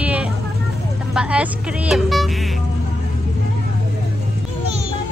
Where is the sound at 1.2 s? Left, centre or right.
Centre.